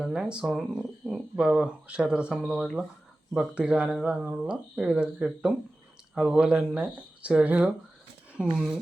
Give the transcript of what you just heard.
തന്നെ ക്ഷേത്ര സംബന്ധമായിട്ടുള്ള ഭക്തിഗാനങ്ങൾ അങ്ങനെയുള്ള ഇതൊക്കെ കിട്ടും. അതുപോലെ തന്നെ ചെറിയ.